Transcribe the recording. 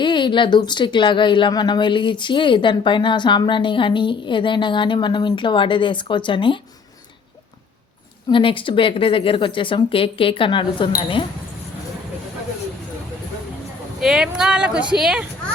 ఇలా ధూప్ స్టిక్ లాగా ఇలా మనం వెలిగించి దానిపైన సాంబ్రాణి కానీ ఏదైనా కానీ మనం ఇంట్లో వాడేది వేసుకోవచ్చని. ఇంకా నెక్స్ట్ బేకరీ దగ్గరకు వచ్చేసాం. కేక్ కేక్ అని అడుగుతుందని. ఏం కావాలా ఖుషి?